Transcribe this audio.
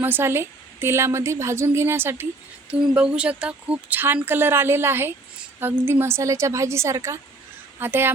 मसाले तेलामध्ये भाजून घेण्यासाठी. तुम्ही बघू शकता, खूप छान कलर आलेला आहे, अगदी मसाल्याच्या भाजीसारखा. आता या.